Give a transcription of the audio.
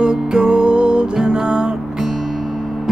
Golden ark.